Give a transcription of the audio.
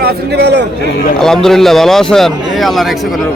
আলহামদুলিল্লাহ, ভালো আছেন? আল্লাহ রাখছে।